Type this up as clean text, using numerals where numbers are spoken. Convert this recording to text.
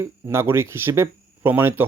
নাগরিক হিসেবে প্রমাণিত।